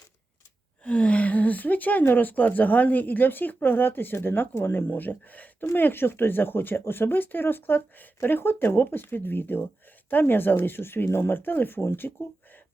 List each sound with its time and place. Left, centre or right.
0.9 s speech: centre; by 12.1 s left